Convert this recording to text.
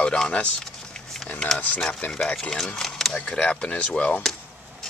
Out on us and snap them back in. That could happen as well.